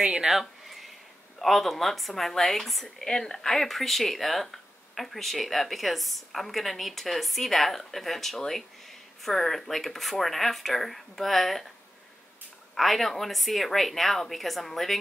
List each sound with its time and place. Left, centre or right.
0.0 s speech: centre
0.3 s a sound: centre
1.4 s speech: centre
12.7 s speech: centre